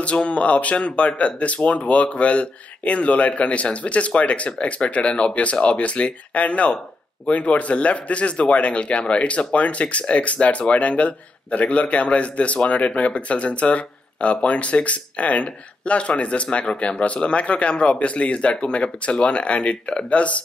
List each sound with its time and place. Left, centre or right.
0.0 s speech: left